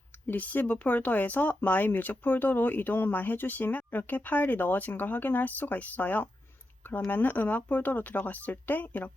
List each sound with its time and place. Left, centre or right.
0.3 s speech: left